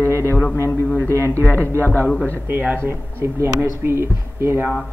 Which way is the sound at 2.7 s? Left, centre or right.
Right.